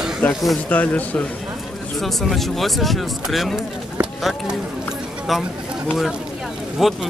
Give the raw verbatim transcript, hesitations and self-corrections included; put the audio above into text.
Так мы ждали, что Це все почалося ще з Криму, так і там були. В отпуск.